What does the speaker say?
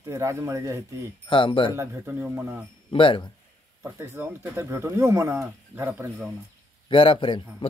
ते राजमळगे आहे ती. हां, बरं. त्यांना भेटून येऊ म्हणा. बरं बरं. प्रत्यक्ष जाऊन तिथे भेटून येऊ म्हणा, घरापर्यंत जाऊन. घरापर्यंत. मग.